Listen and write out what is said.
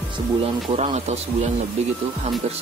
Sebulan kurang atau sebulan lebih gitu, hampir.